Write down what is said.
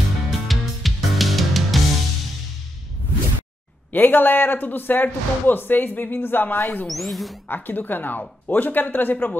E aí galera, tudo certo com vocês? Bem-vindos a mais um vídeo aqui do canal. Hoje eu quero trazer para